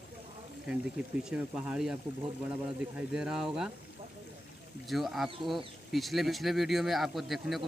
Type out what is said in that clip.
Friend देखिए पीछे में पहाड़ी आपको बहुत बड़ा बड़ा दिखाई दे रहा होगा, जो आपको पिछले वीडियो में आपको देखने को।